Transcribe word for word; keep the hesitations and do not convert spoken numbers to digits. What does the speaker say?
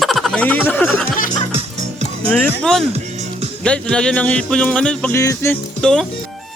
May hipon. Guys, lagyan ng hipon yung ano, spaghetti. Ito oh.